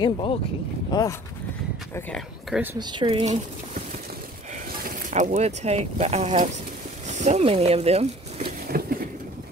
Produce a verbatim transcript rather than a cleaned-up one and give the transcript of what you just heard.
And bulky. Oh, okay. Christmas tree. I would take, but I have so many of them.